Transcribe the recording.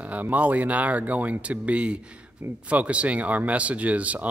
Molly and I are going to be focusing our messages